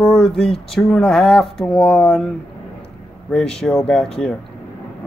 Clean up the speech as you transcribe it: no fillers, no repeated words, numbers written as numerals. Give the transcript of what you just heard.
The 2.5 to 1 ratio back here.